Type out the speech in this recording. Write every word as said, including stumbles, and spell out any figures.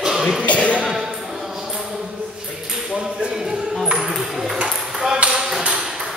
हाँ ठीक है ठीक है।